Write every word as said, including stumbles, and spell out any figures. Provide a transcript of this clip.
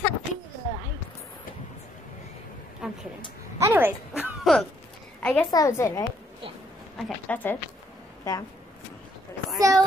I'm kidding. Anyways, I guess that was it, right? Yeah. Okay, that's it. Yeah. So.